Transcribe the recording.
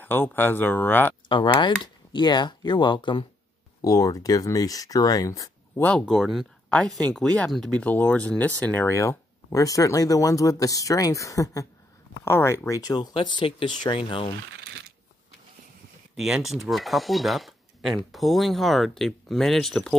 Help has arrived? Yeah, you're welcome. Lord, give me strength. Well, Gordon, I think we happen to be the lords in this scenario. We're certainly the ones with the strength. All right, Rachel, let's take this train home. The engines were coupled up, and pulling hard, they managed to pull